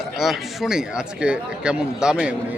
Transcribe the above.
শুনি আজকে কেমন দামে উনি।